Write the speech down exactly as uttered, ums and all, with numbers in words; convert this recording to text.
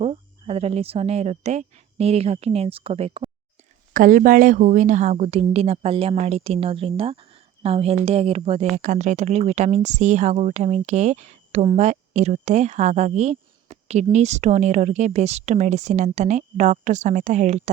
ಅದರಲ್ಲಿ ಸೊನೆ ಇರುತ್ತೆ, ನೀರಿಗೆ ಹಾಕಿ ನೆನೆಸ್ಕೋಬೇಕು. ಕಲ್ಬಾಳೆ ಹೂವಿನ ಹಾಗೂ ದಿಂಡಿನ ಪಲ್ಯ ಮಾಡಿ ತಿನ್ನೋದ್ರಿಂದ ನಾವು ಹೆಲ್ದಿಯಾಗಿರ್ಬೋದು. ಯಾಕಂದರೆ ಇದರಲ್ಲಿ ವಿಟಮಿನ್ ಸಿ ಹಾಗೂ ವಿಟಮಿನ್ ಕೆ ತುಂಬ ಇರುತ್ತೆ. ಹಾಗಾಗಿ ಕಿಡ್ನಿ ಸ್ಟೋನ್ ಇರೋರಿಗೆ ಬೆಸ್ಟ್ ಮೆಡಿಸಿನ್ ಅಂತಲೇ ಡಾಕ್ಟರ್ ಸಮೇತ ಹೇಳ್ತಾರೆ.